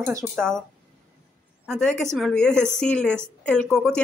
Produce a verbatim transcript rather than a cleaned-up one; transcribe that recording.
Resultados. Antes de que se me olvide decirles, el coco tiene